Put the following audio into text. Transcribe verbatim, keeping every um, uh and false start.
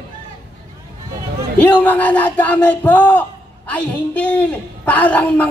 Yung mga nadamay po ay hindi parang mga